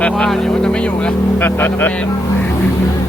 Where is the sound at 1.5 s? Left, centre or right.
Left.